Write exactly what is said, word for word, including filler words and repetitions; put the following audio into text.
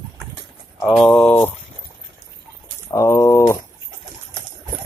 Oh. Oh.